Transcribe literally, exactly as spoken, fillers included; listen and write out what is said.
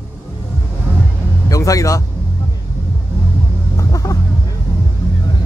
영상이다.